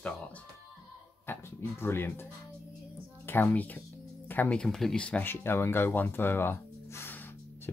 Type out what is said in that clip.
Start. Absolutely brilliant. Can we completely smash it though and go one further? It's a